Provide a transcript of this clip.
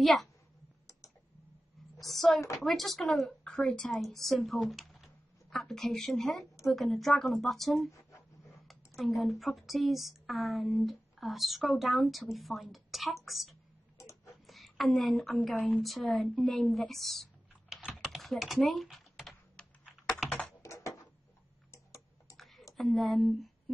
Yeah. So we're just going to create a simple application here. We're going to drag on a button and go into properties and scroll down till we find text. And then I'm going to name this click me, and then